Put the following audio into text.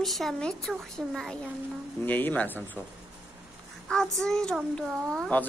Yemişəm, çox yeməyəm mən. Niyə yeməlisən çox? Acıyıram da. Acı.